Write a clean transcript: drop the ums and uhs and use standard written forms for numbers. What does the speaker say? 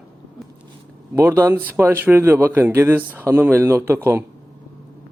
Buradan sipariş veriliyor. Bakın gedizhanımeli.com.